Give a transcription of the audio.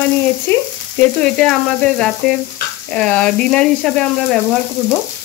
নিয়েছি, যেহেতু এটা আমাদের রাতের ডিনার হিসাবে আমরা ব্যবহার করব।